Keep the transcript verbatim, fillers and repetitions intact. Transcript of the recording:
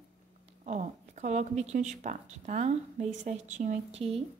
Ó, e coloca o biquinho de pato, tá? Meio certinho aqui.